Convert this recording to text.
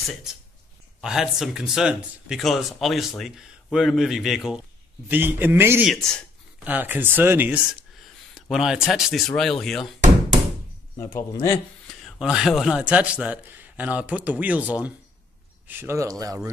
Set. I had some concerns because obviously we're in a moving vehicle. The immediate concern is when I attach this rail here, no problem there. When I attach that and I put the wheels on, shit, I got to allow room.